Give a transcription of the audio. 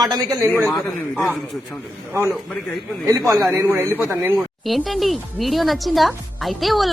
మాట మీకు నేను కూడా వెళ్ళిపోతాను. అవును, వెళ్ళిపోవాలి కదా, నేను కూడా వెళ్ళిపోతాను నేను కూడా. ఏంటండి, వీడియో నచ్చిందా? అయితే ఓ